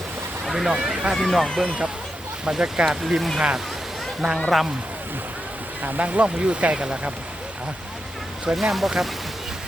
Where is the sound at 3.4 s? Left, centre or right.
Centre.